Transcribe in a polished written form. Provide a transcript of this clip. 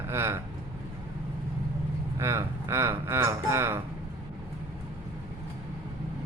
อ้าวอ้าวอ้าวอ้าว